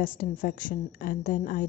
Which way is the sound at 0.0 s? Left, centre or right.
Left.